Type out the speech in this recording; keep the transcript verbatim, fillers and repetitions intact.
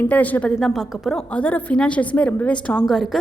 International பற்றி தான் பார்க்க போகிறோம். அதோட ஃபினான்ஷியல்ஸுமே ரொம்பவே ஸ்ட்ராங்காக இருக்குது.